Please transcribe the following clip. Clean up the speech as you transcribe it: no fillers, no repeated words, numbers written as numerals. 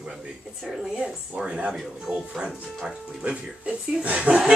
WMB. It certainly is. Lori and Abby are like old friends. They practically live here. It seems like that.